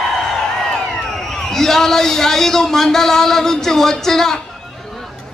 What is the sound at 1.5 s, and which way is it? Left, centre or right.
Speech, centre.